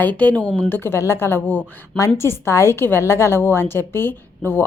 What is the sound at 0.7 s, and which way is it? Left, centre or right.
A woman's voice, left.